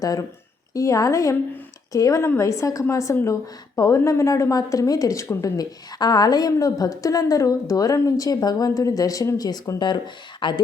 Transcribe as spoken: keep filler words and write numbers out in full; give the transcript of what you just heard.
ఈ ఆలయం కేవలం వైశాఖ మాసంలో పౌర్ణమి నాడు మాత్రమే తెరుచుకుంటుంది. ఆ ఆలయంలో భక్తులందరూ దూరం నుంచే భగవంతుని దర్శనం చేసుకుంటారు. అదే.